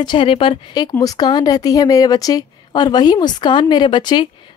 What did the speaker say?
चेहरे पर एक मुस्कान रहती है मेरे बच्चे, और वही मुस्कान मेरे बच्चे।